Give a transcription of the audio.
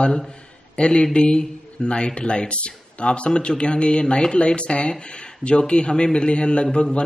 LED night lights. तो आप समझ चुके होंगे ये नाइट लाइट्स हैं जो कि हमें मिली है लगभग।